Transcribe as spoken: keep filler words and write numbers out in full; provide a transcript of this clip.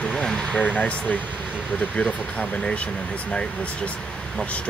The win very nicely with a beautiful combination, and his knight was just much stronger.